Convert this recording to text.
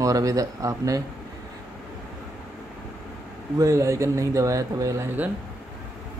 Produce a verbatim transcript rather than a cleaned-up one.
और अभी तक आपने बेल आइकन नहीं दबाया तो बेल आइकन।